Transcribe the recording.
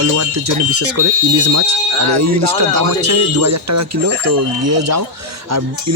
ফলোয়ারদের জন্য বিশেষ করে ইলিশ মাছ। আর এই ইলিশটার দাম হচ্ছে 2000 টাকা কিলো। তো গিয়ে যাও আর।